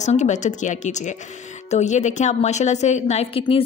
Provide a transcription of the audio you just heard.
की बचत किया कीजिए। तो ये देखें आप माशाल्लाह से नाइफ़ कितनी।